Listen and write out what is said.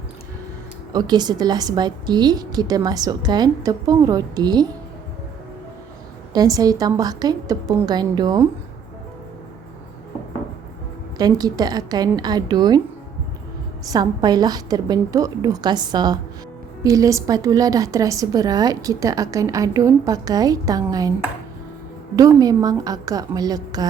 Okey, setelah sebati, kita masukkan tepung roti dan saya tambahkan tepung gandum dan kita akan adun sampailah terbentuk doh kasar. Bila spatula dah terasa berat, kita akan adun pakai tangan. Doh memang agak melekat.